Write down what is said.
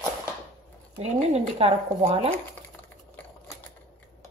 ይህንን እንዲህ ካረኩ በኋላ።